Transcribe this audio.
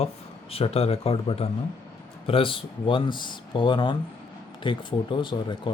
Off shutter record button. Press once, power on, take photos or record.